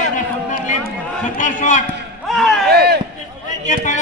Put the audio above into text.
सुंदर लेफ्ट, सुंदर शॉट.